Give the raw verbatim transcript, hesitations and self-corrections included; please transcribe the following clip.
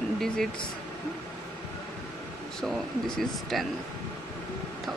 Digits. So this is ten.